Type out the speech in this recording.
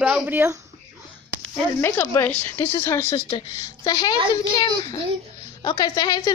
Vlog video. This is makeup brush. This is her sister. Say hey to the camera. Okay, say hey to